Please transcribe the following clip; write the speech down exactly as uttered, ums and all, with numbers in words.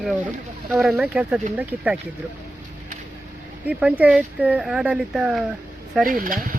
ಅವರು ಅವರನ್ನು ಕೆಲಸದಿಂದ ಕಿತ್ತಾಕಿದ್ರು. ಈ ಪಂಚಾಯತ್ ಆಡಳಿತ ಸರಿ ಇಲ್ಲ.